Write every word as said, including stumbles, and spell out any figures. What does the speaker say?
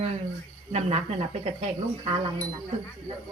น้ำหนักนั่นน่ะไปกระแทกลงขาหลังนั่นน่ะตึก